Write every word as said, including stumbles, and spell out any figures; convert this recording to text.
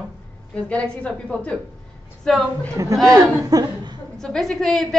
Because galaxies are people too. So, um, so basically,